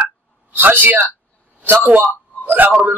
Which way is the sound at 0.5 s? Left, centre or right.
Right.